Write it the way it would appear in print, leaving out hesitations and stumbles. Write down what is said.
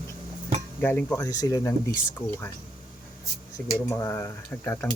Galing po kasi sila ng diskuhan. Siguro mga nagtatanggal.